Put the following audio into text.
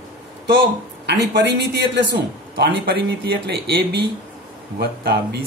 તો આની પરિમિતિ એટલે શું? તો આની પરિમિતિ એટલે એ બી વત્તા બી.